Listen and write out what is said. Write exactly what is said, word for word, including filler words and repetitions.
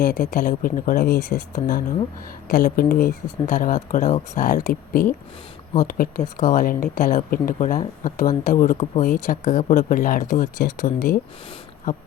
నేనైతే తెలగపిండి కూడా వేసేస్తున్నాను. తెలగపిండి వేసేసిన తర్వాత కూడా ఒకసారి తిప్పి మూత పెట్టేసుకోవాలండి. తెలగపిండి కూడా మొత్తం అంతా ఉడికిపోయి చక్కగా పొడి పొడిలాడుతూ వచ్చేస్తుంది.